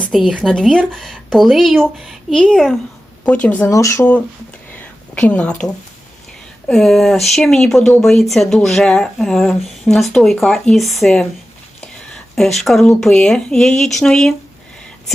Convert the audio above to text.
Їх на двір, полию і потім заношу в кімнату. Ще мені подобається дуже настойка із шкарлупи яєчної.